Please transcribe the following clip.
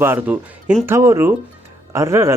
ಬಾರದು. ಇಂಥವರು ಅರ್ಹರಲ್ಲ.